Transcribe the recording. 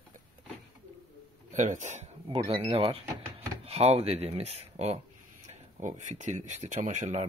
Evet, burada ne var? Hav dediğimiz o fitil, işte çamaşırlar.